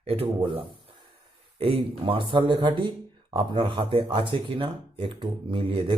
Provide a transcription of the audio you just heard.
এটুকু বললাম। এই মার্শাল রেখাটি আপনার হাতে আছে কিনা একটু মিলিয়ে দেখুন।